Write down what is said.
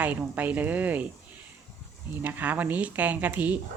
ลงไปเลย นี่นะคะ วันนี้แกงกะทิ